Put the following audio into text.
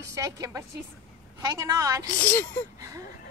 Shaking, but she's hanging on.